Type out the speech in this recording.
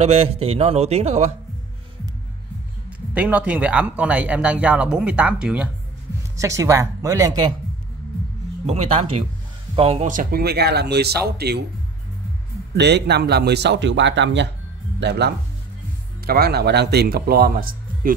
DB thì nó nổi tiếng đó các bác. Tiếng nó thiên về ấm. Con này em đang giao là 48 triệu nha. Sexy vàng mới len keng, 48 triệu. Còn con sạc Win Vega là 16 triệu, DX5 là 16 triệu 300 nha. Đẹp lắm. Các bác nào mà đang tìm cặp loa mà yêu.